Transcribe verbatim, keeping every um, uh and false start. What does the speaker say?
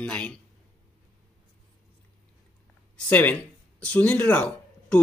Nine. Seven Sunil Rao.